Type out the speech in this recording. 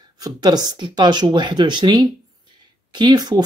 في الدرس 13 و 21 كيف.